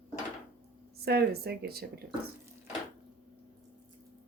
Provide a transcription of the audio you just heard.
Servise geçebiliriz.